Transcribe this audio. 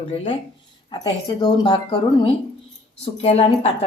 ठेवलेलं आहे. आता ह्याचे दोन भाग करून मी सुक्याला आणि पातळ.